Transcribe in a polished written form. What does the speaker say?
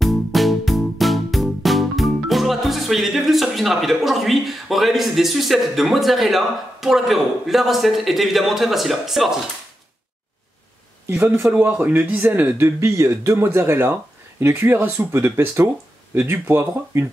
Bonjour à tous et soyez les bienvenus sur Cuisine Rapide. Aujourd'hui, on réalise des sucettes de mozzarella pour l'apéro. La recette est évidemment très facile. C'est parti. Il va nous falloir une dizaine de billes de mozzarella, une cuillère à soupe de pesto, du poivre, une